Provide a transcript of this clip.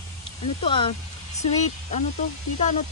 Ano to ah? Sweet. Ano to? Tita, ano to?